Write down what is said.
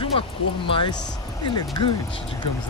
De uma cor mais elegante, digamos.